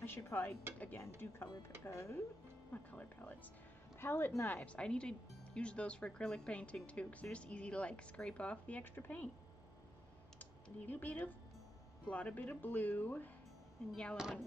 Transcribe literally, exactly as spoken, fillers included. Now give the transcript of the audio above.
I should probably, again, do color, uh, not color palettes, palette knives. I need to use those for acrylic painting too, because they're just easy to like scrape off the extra paint. A little bit of, a lot of bit of blue and yellow and